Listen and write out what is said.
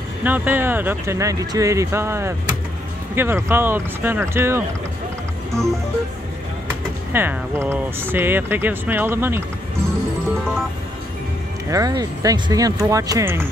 Not bad, up to 92.85. Give it a follow-up spin or two. Yeah, we'll see if it gives me all the money. Alright, thanks again for watching.